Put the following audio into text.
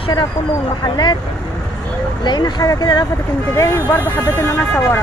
الشارع كله والمحلات، لقينا حاجة كده لفتت انتباهي وبرضه حبيت ان أنا اصورها.